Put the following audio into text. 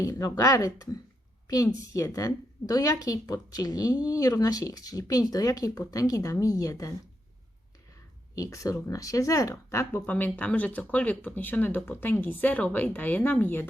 Logarytm 5 z 1 do jakiej, czyli równa się x, czyli 5 do jakiej potęgi da mi 1. X równa się 0, tak? Bo pamiętamy, że cokolwiek podniesione do potęgi zerowej daje nam 1.